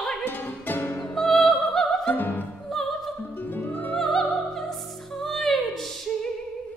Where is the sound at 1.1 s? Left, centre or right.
Centre.